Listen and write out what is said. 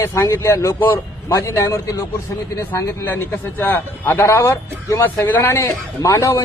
सांगितल्या लोकूर, माजी न्यायमूर्ती लोकूर समितीने सांगितलेल्या निकषाच्या आधारावर किंवा संविधानाने मानव.